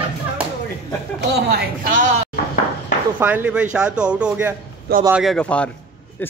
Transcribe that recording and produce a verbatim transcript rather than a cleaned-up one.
Oh my God. तो finally भाई शायद तो आउट हो गया, तो अब आ गया गफार।